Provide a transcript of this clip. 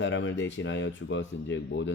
사람을 대신하여 죽었은즉 모든.